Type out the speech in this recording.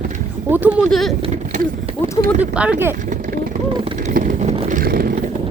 Auto mode, auto mode 빠르게.